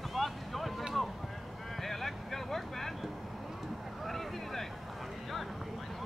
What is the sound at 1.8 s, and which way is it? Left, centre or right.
Vehicle, centre.